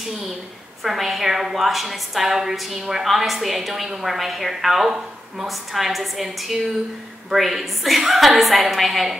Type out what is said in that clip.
For my hair, a wash and a style routine where honestly I don't even wear my hair out. Most times it's in two braids on the side of my head.